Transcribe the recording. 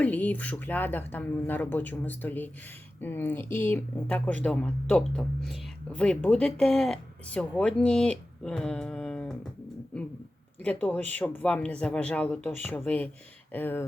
В шухлядах, там на робочому столі і також вдома. Тобто ви будете сьогодні для того, щоб вам не заважало то, що ви